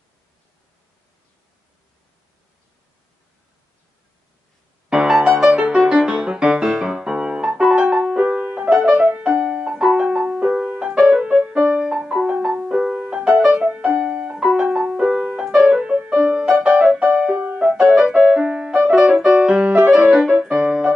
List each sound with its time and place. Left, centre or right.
4.8 s music: centre
14.4 s music: centre
18.9 s piano: centre
19.3 s music: centre
19.9 s music: centre